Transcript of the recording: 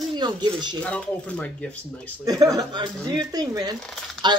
You don't give a shit. I don't open my gifts nicely. Do your thing, man.